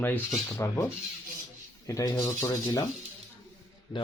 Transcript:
আমরা ইউজ করতে পারবো। এটা এইভাবে করে দিলাম।